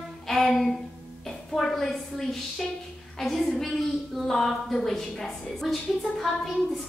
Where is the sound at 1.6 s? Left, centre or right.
Centre.